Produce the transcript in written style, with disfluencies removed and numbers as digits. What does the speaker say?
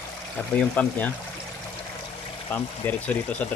Yan po yung pump niya. Pump, diretso dito sa